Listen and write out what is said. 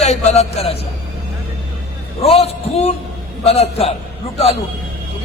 आहेत बलात्काराच्या. रोज खून, बलात्कार, लुटालूट. तुम्ही.